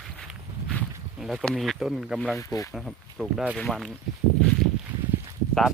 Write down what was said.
แล้วก็มีต้นกำลังปลูกนะครับ ปลูกได้ประมาณ